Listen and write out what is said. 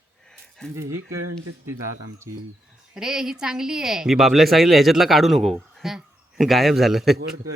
म्हणजे ही केळ्यांची ती जात आमची. रे, ही चांगली आहे. मी बाबल्याक सांगितलं, ह्याच्यातला काढू नको. गायब झालं. गोड.